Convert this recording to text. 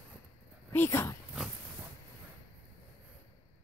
Where you going?